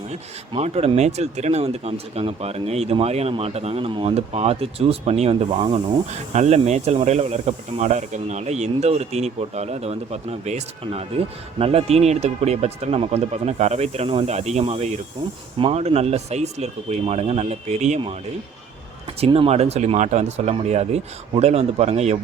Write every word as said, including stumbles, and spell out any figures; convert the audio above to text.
மாட்டோட மேய்ச்சல் திறனை வந்து காமிச்சிருக்காங்க பாருங்கள். இது மாதிரியான மாட்டை தாங்க நம்ம வந்து பார்த்து சூஸ் பண்ணி வந்து வாங்கணும். நல்ல மேய்ச்சல் முறையில் வளர்க்கப்பட்ட மாடாக இருக்கிறதுனால எந்த ஒரு தீனி போட்டாலும் அதை வந்து பார்த்தோன்னா வேஸ்ட் பண்ணாது. நல்லா தீனி எடுத்துக்கக்கூடிய பட்சத்தில் நமக்கு வந்து பார்த்தோன்னா கறவை திறனும் வந்து அதிகமாகவே இருக்கும். மாடு நல்ல சைஸில் இருக்கக்கூடிய மாடுங்க, நல்ல பெரிய மாடு. சின்ன மாடுன்னு சொல்லி மாட்டை வந்து சொல்ல முடியாது. உடல் வந்து பாருங்கள். எவ்.